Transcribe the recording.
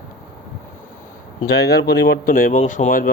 জায়গার পরিবর্তনে এবং সময়ের।